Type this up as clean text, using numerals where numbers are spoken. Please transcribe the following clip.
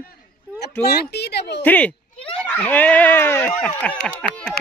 2 3।